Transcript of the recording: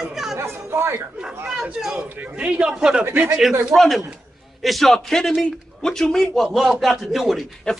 That's fire. Then y'all put a bitch in front of me. Is y'all kidding me? What you mean what love got to do with it? If